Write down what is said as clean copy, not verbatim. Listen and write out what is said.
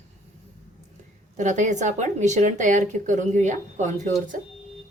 तर आता याचं आपण मिश्रण तयार करून घेऊया कॉर्नफ्लोअरचं.